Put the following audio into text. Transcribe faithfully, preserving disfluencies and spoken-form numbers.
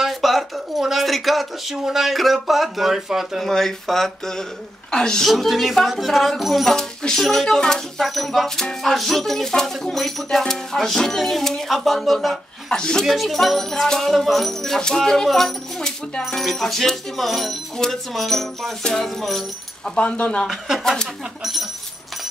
Spartă, una stricată și una crăpată, măi fată, măi fată. Ajută-ne, fată dragă, cumva, că și noi te-om ajuta cândva. Ajută-ne, fată, cum îi putea, ajută-ne, nu-i abandona. Ajută-ne, fată dragă, cumva, ajută-ne, fată, cum îi putea. Peticește-mă, curăță-mă, pansează-mă, abandona.